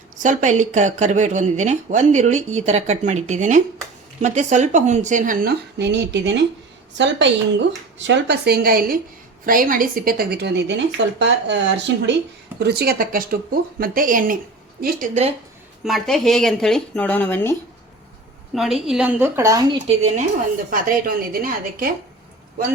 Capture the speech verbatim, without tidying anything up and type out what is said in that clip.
ಸ್ವಲ್ಪ ಇಲ್ಲಿ ಕ ಕರಿಬೇವು ಇಟ್ಕೊಂಡಿದ್ದೇನೆ. ಒಂದು ಈರುಳ್ಳಿ ಈ ಥರ ಕಟ್ ಮಾಡಿ ಇಟ್ಟಿದ್ದೇನೆ. ಮತ್ತು ಸ್ವಲ್ಪ ಹುಣಸೆ ಹಣ್ಣು ನೆನೆ ಇಟ್ಟಿದ್ದೇನೆ. ಸ್ವಲ್ಪ ಇಂಗು, ಸ್ವಲ್ಪ ಶೇಂಗಾ ಇಲ್ಲಿ ಫ್ರೈ ಮಾಡಿ ಸಿಪ್ಪೆ ತೆಗೆದಿಟ್ಕೊಂಡಿದ್ದೇನೆ. ಸ್ವಲ್ಪ ಅರಿಶಿನ ಹುಡಿ, ರುಚಿಗೆ ತಕ್ಕಷ್ಟು ಉಪ್ಪು ಮತ್ತು ಎಣ್ಣೆ. ಇಷ್ಟಿದ್ರೆ ಮಾಡ್ತೇವೆ. ಹೇಗೆ ಅಂಥೇಳಿ ನೋಡೋಣ ಬನ್ನಿ. ನೋಡಿ, ಇಲ್ಲೊಂದು ಕಡಾಂಗಿ ಇಟ್ಟಿದ್ದೇನೆ, ಒಂದು ಪಾತ್ರೆ ಇಟ್ಕೊಂಡಿದ್ದೇನೆ. ಅದಕ್ಕೆ. ಒಂದು.